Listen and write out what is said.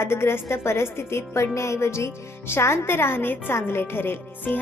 वादग्रस्त परिस्थितीत पडण्याऐवजी शांत राहणे चांगले ठरेल. सिंह.